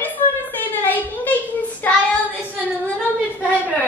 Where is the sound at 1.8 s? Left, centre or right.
Left.